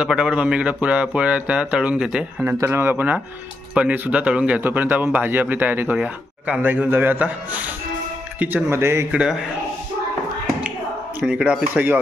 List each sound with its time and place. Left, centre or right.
0.0 s speech: centre
2.6 s speech: right
8.6 s speech: right
9.1 s speech: centre
11.2 s speech: centre